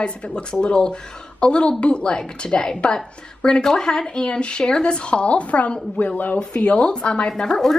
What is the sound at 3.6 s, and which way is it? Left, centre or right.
A woman's voice, centre.